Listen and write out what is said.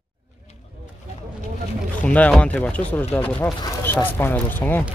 Хундай Аванте, бачо, соли 2007, 65 000 сомон.